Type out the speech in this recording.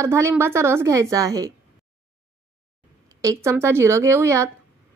अर्धा लिंबाचा रस घ्यायचा आहे. 1 चमचा जिरं घेऊयात.